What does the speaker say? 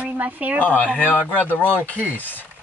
Read my favorite book ever. Oh, hell, I grabbed the wrong keys.